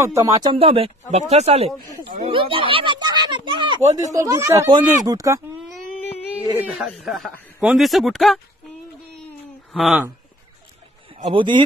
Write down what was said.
तमाचा म दंव बे, बकथा साले। Cone this तोर गुटखा? Cone this gutkha? Cone this गुटखा? हाँ। अब वो दी।